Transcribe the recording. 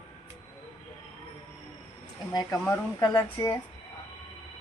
એમાં એક maroon colour છે.